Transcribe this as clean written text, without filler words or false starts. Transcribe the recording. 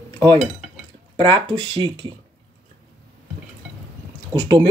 Olha, prato chique. Custou meu